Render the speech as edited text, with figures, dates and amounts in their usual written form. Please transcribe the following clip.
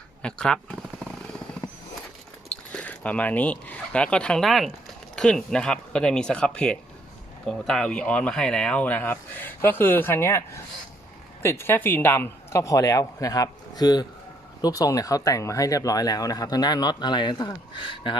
นะครับ ประมาณนี้แล้วก็ทางด้านขึ้นนะครับ ก็จะมีscuff plate โตโยต้าวีออสมาให้แล้วนะครับ ก็คือคันนี้ ติดแค่ฟิล์มดำก็พอแล้วนะครับ คือ รูปทรงเนี่ยเขาแต่งมาให้เรียบร้อยแล้วนะครับ ทางด้านน็อตอะไรต่างๆนะครับ